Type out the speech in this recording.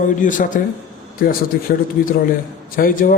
Video સાથે. ત્યાં સુધી ખેડૂત મિત્રોને જય જવાન.